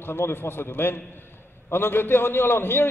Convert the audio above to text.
Entraînement de François Doumen. En Angleterre, en Irlande. Here.